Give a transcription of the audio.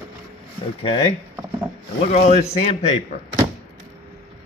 Okay. And look at all this sandpaper.